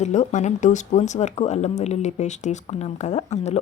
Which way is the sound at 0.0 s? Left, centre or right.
Left.